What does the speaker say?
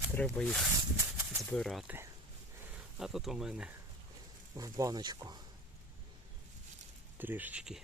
Треба їх збирати. А тут у мене в баночку трішечки.